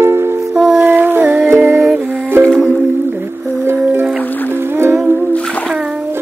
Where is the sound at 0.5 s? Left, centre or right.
Centre.